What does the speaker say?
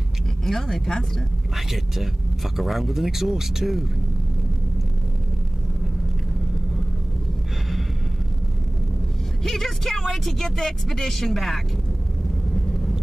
No, they passed it. I get to fuck around with an exhaust too. He just can't wait to get the Expedition back.